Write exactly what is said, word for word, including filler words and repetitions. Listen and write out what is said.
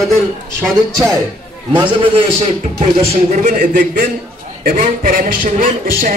আপনাদের সদিচ্ছায় মাঝে মাঝে এসে একটু পরিদর্শন করবেন, দেখবেন এবং পরামর্শ দেবেন, উৎসাহ।